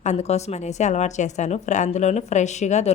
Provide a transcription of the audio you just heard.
అందుకోసం అనేసి అలవాటు చేస్తాను. అందులోనూ ఫ్రెష్గా.